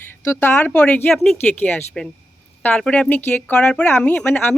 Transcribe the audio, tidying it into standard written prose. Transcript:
তো তারপরে গিয়ে আপনি কেকে আসবেন। তারপরে আপনি কেক করার পরে আমি।